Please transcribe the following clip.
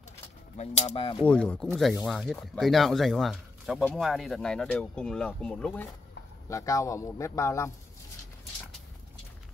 Vanh 33. Ôi rồi cũng dày hoa hết. Cây nào cũng dày hoa. Cháu bấm hoa đi, đợt này nó đều cùng lở cùng một lúc hết. Là cao vào 1m35.